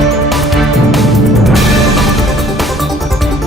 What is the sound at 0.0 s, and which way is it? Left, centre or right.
Music, centre.